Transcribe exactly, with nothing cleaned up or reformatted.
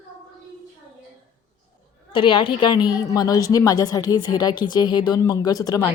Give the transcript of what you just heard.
तर या ठिकाणी मनोजने माझ्यासाठी झेराकीचे हे दोन मंगळसूत्र.